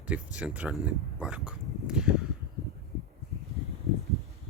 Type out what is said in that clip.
В центральний парк.